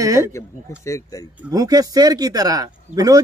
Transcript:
हैं। भूखे शेर तरीके, भूखे शेर की तरह। विनोद।